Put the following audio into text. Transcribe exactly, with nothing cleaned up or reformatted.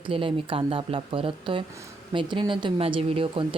घेतलेला आहे. मी कांदा आपला परततोय. मैत्रिणी, तुम्ही माझे व्हिडिओ कोणत्या